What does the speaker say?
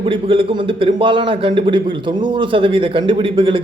கண்டுபிடிப்புகளுக்கும் வந்து பெரும்பாலான கண்டுபிடிப்புகள் 90% கண்டுபிடிப்புகளுக்கு.